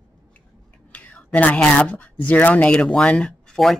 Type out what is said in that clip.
Then I have 0, negative 1, 4,